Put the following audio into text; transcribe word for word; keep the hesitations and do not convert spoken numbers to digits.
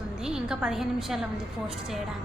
ఉంది. ఇంకా పదిహేను నిమిషాలు ఉంది పోస్ట్ చేయడానికి.